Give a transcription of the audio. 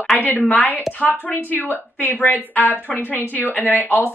I did my top 22 favorites of 2022, and then I also